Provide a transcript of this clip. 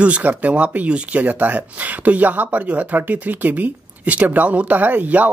Use करते हैं, वहां पे यूज किया जाता है। तो यहाँ पर जो है 33 kV step down होता है या।